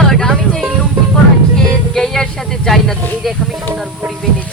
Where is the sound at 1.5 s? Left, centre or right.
Centre.